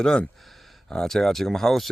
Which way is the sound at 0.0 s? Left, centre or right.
Centre.